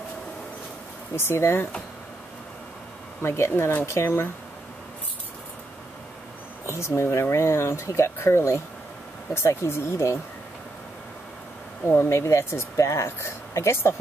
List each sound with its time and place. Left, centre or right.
1.1 s speech: left
3.2 s speech: left
6.6 s speech: left
11.9 s speech: left